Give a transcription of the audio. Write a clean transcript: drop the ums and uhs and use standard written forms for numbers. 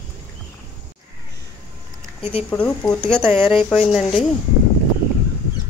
ఇది ఇప్పుడు పూర్తిగా తయారైపోయిందండి.